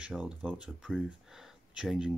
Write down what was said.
Shareholder vote to approve the changing.